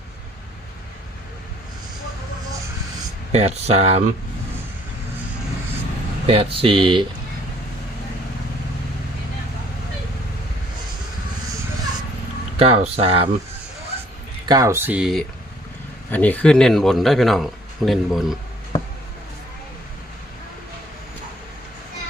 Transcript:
83 84 93 94อันนี้คือเน้นบนได้พี่น้อง เน้นบน